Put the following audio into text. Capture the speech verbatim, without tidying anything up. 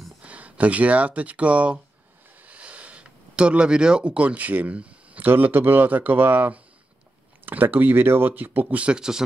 Takže já teďko tohle video ukončím. Tohle to byla taková, takový video o těch pokusech, co jsem